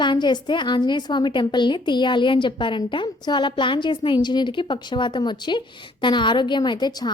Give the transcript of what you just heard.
Plan చేస్తే ఆంజనేయ స్వామి టెంపుల్ని తీయాలి అని చెప్పారంట. సో అలా ప్లాన్ చేసిన ఇంజనీర్కి పక్షవాతం వచ్చి తన ఆరోగ్యం అయితే